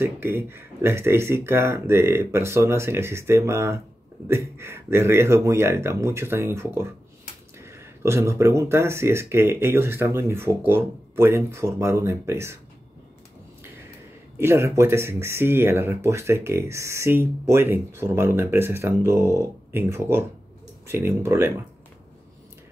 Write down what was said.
Que la estadística de personas en el sistema de riesgo es muy alta, muchos están en Infocorp. Entonces nos preguntan si es que ellos estando en Infocorp pueden formar una empresa. Y la respuesta es sencilla, la respuesta es que sí pueden formar una empresa estando en Infocorp, sin ningún problema.